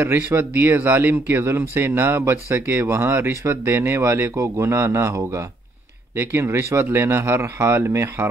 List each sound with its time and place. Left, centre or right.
0.0 s speech: right